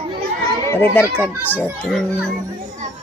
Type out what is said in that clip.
और इधर का जतिन।